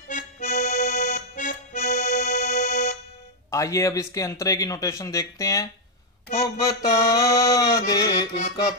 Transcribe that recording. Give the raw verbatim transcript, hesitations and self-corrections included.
आइए अब इसके अंतरे की नोटेशन देखते हैं। हो बता दे, इसका।